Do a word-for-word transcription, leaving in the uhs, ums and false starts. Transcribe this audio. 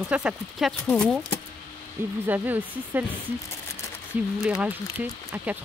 Donc ça, ça coûte quatre euros. Et vous avez aussi celle-ci, si vous voulez rajouter à quatre.